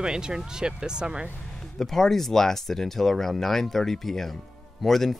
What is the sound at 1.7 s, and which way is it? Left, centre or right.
Speech, centre.